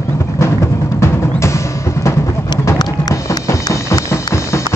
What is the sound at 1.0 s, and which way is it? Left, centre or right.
Music, left.